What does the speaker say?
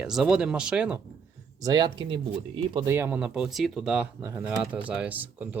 Заводимо машину, зарядки не буде. І подаємо на провці туди на генератор зараз контроль.